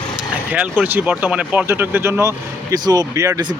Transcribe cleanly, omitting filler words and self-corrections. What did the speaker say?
খেয়াল করেছি বর্তমানে পর্যটকদের জন্য কিছু বিআরডিসি।